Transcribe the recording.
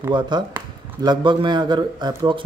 हुआ था। लगभग मैं अगर अप्रोक्स।